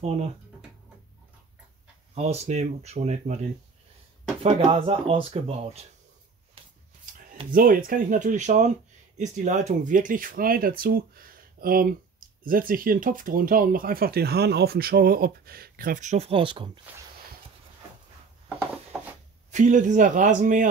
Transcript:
Vorne rausnehmen und schon hätten wir den Vergaser ausgebaut. So, jetzt kann ich natürlich schauen, ist die Leitung wirklich frei? Dazu setze ich hier einen Topf drunter und mache einfach den Hahn auf und schaue, ob Kraftstoff rauskommt. Viele dieser Rasenmäher